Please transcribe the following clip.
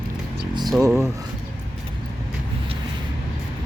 So.